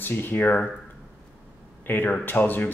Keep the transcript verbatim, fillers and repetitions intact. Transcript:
See here, Aider tells you.